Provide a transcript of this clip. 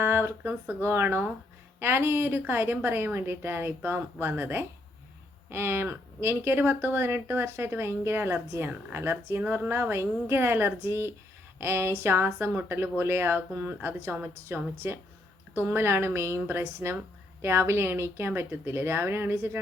എല്ലാവർക്കും സുഖമാണോ? ഞാൻ ഒരു കാര്യം പറയാൻ വേണ്ടിയിട്ടാണ് ഇപ്പം വന്നത്. എനിക്കൊരു 10-18 വർഷമായിട്ട് ഭയങ്കര അലർജിയാണ്. അലർജി എന്ന് പറഞ്ഞാൽ ഭയങ്കര അലർജി. ശ്വാസം മുട്ടൽ പോലെ ആകും. അത് ചുമച്ച് ചുമച്ച് തുമ്മലാണ് മെയിൻ പ്രശ്നം. രാവിലെ എണീക്കാൻ പറ്റത്തില്ല. രാവിലെ എണീച്ചിട്ടുണ്ടെങ്കിൽ.